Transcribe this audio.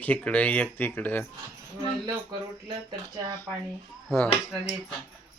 इकडे एक तिकडे. लवकर उठलं तर चहा पाणी नाश्ता द्यायचा.